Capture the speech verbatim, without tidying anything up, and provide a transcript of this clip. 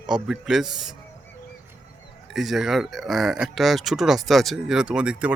Offbeat place. এই জায়গার একটা ছোট রাস্তা আছে যেটা তোমরা দেখতে পারো।